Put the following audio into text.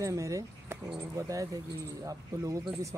मेरे तो बताए थे कि आपको लोगों पे विश्वास।